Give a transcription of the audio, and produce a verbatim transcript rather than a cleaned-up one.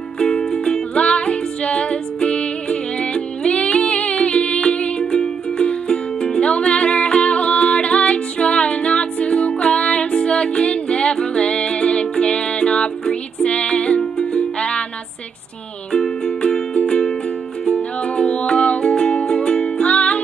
Life's just being mean. No matter how hard I try not to cry, I'm stuck in Neverland. Cannot pretend that I'm not sixteen. No, I'm